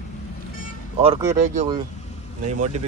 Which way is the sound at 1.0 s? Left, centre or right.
Centre.